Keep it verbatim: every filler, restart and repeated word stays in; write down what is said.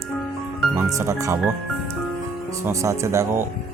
মাংসটা খাবো। শসা আছে দেখো।